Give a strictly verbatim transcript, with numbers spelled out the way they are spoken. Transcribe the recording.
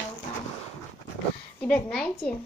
Ребят, знаете,